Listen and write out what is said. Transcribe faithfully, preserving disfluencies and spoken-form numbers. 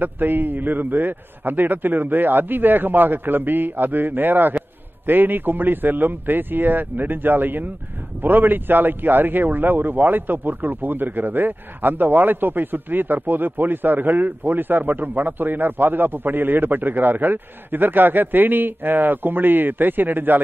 இடத்திலிருந்து அந்த இடத்திலிருந்து அதிவேகமாக கிளம்பி அது நேராக தேனி குமுளி செல்லும் தேசிய நெடுஞ்சாலையின் புறவழிச்சாலைக்கு அருகே உள்ள ஒரு வாழைத்தோப்பிற்குள் புகுந்திருக்கிறது. அந்த வாழைத்தோப்பை சுற்றி தற்போது போலீசார்கள் போலீசார் மற்றும் வனத்துறையினர் பாதுகாப்பு பணியில் ஈடுபட்டிருக்கிறார்கள். இதற்காக தேனி குமுளி தேசிய நெடுஞ்சாலை.